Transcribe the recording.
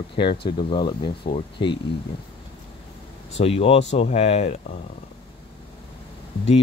Character development for Kate Egan. So you also had D.